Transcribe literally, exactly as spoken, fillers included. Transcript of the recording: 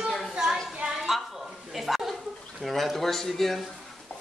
Awful. If I Gonna ride the horsey again?